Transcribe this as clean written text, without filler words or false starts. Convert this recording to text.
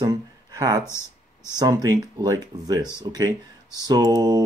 Hats, something like this, okay? So.